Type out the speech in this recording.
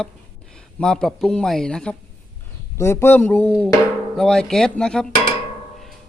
มาปรับปรุงใหม่นะครับ โดยเพิ่มรูระบายแก๊สนะครับ